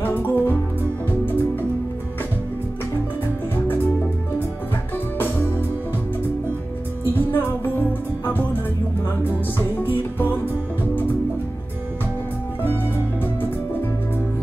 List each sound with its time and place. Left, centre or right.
0.0 s music: left
7.2 s music: left
9.6 s music: left